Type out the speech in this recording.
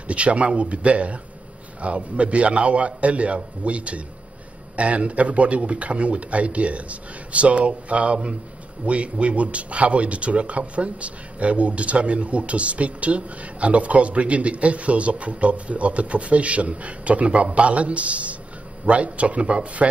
The chairman will be there, maybe an hour earlier waiting, and everybody will be coming with ideas. So we would have an editorial conference. We'll determine who to speak to, and of course bringing the ethos of the profession, talking about balance, right? Talking about